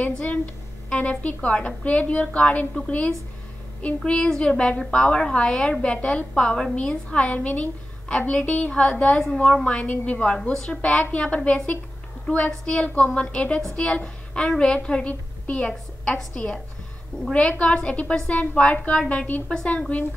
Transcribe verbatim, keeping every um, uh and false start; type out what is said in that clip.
Legend N F T card. Upgrade your card and to increase increase your battle power. Higher battle power means higher mining ability, thus more mining reward. Booster pack, यहाँ पर basic two X T L, common eight X T L and rare thirty T X X T L. Grey cards eighty percent, white card nineteen percent, green.